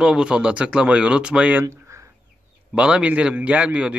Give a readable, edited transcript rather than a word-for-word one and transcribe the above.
Ol butonuna tıklamayı unutmayın. Bana bildirim gelmiyor.